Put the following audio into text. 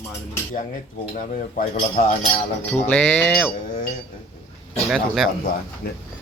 ยังให้ถูกนะไม่ไปคนละทางนะแล้ว ถูกแล้ว เออ ถูกแล้วถูกแล้ว เนี่ย